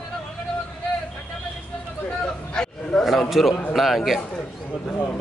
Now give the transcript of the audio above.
ಅಣ್ಣ, ಒಂಚೂರು ಅಣ್ಣ ಹಂಗೆ.